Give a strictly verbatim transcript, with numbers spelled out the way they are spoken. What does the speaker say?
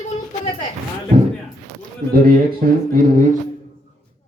बोलून उत्तर देत आहे. हा, लक्ष द्या. The reaction in which.